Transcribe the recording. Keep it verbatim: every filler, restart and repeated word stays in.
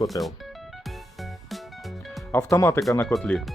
Котел. Автоматика на котлі.